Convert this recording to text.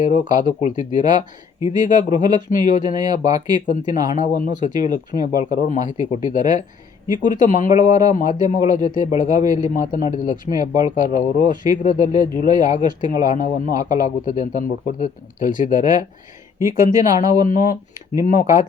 ಕಾದು ಕುಳಿತಿದ್ದೀರಾ. ಇದೀಗ ಗೃಹಲಕ್ಷ್ಮಿ ಯೋಜನೆಯ ಬಾಕಿ ಕಂತಿನ ಹಣವನ್ನು ಸಚಿವೆ ಲಕ್ಷ್ಮೀ ಹೆಬ್ಬಾಳ್ಕರ್ ಅವರು ಮಾಹಿತಿ ಕೊಟ್ಟಿದ್ದಾರೆ. ಈ ಕುರಿತು ಮಂಗಳವಾರ ಮಾಧ್ಯಮಗಳ ಜೊತೆ ಬೆಳಗಾವಿಯಲ್ಲಿ ಮಾತನಾಡಿದ ಲಕ್ಷ್ಮೀ ಹೆಬ್ಬಾಳ್ಕರ್ ಅವರು, ಶೀಘ್ರದಲ್ಲೇ ಜುಲೈ ಆಗಸ್ಟ್ ತಿಂಗಳ ಹಣವನ್ನು ಹಾಕಲಾಗುತ್ತದೆ ಅಂತ ಅಂದ್ಬಿಟ್ಟು ತಿಳಿಸಿದ್ದಾರೆ. ಈ ಕಂತಿನ ಹಣವನ್ನು ನಿಮ್ಮ ಖಾತೆ.